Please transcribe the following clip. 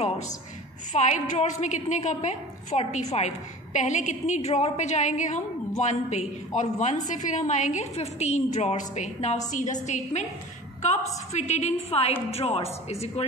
Drawers. 5 drawers में कितने cup है? 45। पहले कितनी ड्रॉर पे जाएंगे हम? 1 पे, और 1 से फिर हम आएंगे 15 ड्रॉर्स पे। Now see the statement, cups fitted in 5 drawers is equal.